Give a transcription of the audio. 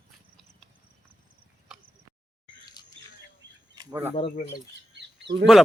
बोला. बराच वेळ लागेल. बोला.